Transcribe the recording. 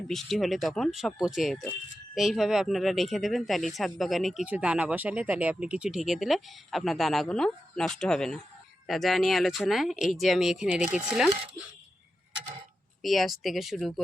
বৃষ্টি হলে তখন সব পচে যেত। তো এইভাবে আপনারা রেখে দেবেন, তাহলে ছাদ বাগানে কিছু দানা বসালে, তাহলে আপনি কিছু ঢেকে দিলে আপনার দানাগুলো নষ্ট হবে না। তা যা নিয়ে আলোচনায়, এই যে আমি এখানে রেখেছিলাম পেঁয়াজ থেকে শুরু করে।